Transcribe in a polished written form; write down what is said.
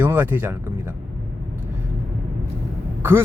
영어가 되지 않을 겁니다. 그